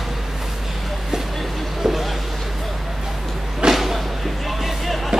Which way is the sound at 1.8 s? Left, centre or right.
Centre.